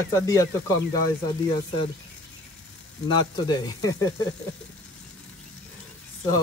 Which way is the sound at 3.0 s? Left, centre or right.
Centre.